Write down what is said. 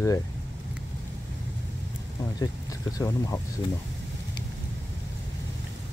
对？啊，这个是有那么好吃吗？